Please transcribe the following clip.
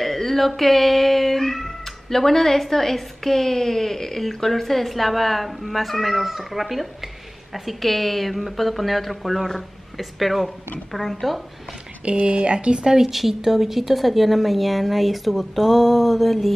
Lo bueno de esto es que el color se deslava más o menos rápido, así que me puedo poner otro color, espero pronto. Aquí está Bichito. Bichito salió en la mañana y estuvo todo el día.